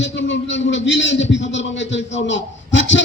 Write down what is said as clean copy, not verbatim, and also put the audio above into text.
క్షేత్రంలో ఉండడానికి కూడా వీలే అని చెప్పి సందర్భంగా హెచ్చరిస్తా ఉన్నా. తక్షణ.